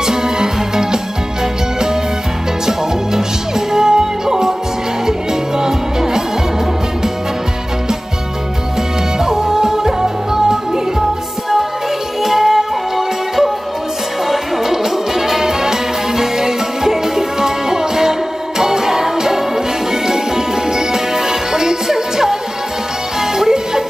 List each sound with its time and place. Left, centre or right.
0.0 s music: centre
2.6 s music: centre
9.2 s music: centre
12.2 s music: centre